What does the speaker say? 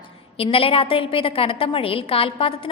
ഇന്നലെ രാത്രിയിൽ പെയ്ത കനത്ത മഴയിൽ കാൽപാദത്തിന്.